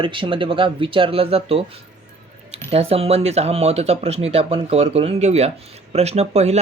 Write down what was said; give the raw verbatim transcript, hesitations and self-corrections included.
परीक्षेमध्ये बघा विचारला जातो. त्या संबंधीचा हा महत्त्वाचा प्रश्न इथे आपण कव्हर करून घेऊया. प्रश्न पहिला.